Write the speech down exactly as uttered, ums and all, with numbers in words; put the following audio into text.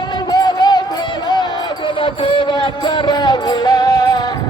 झाला गोळा, देवा देवाचा रावळा.